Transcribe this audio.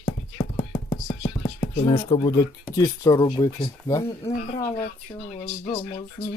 Танюшка буде тісто робити, да? Не брала цього з дому.